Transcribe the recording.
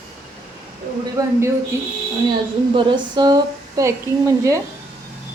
एवढी भांडी होती आणि अजून बरंचसं पॅकिंग म्हणजे.